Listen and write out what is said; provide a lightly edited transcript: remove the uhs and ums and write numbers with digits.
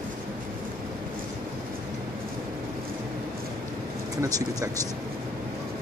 Cannot see the text.